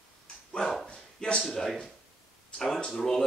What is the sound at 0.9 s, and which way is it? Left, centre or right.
Speech, centre.